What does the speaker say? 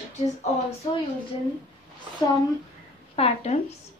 It is also used in some patterns.